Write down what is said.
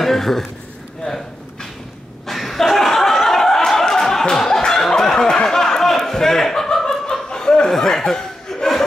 Yeah.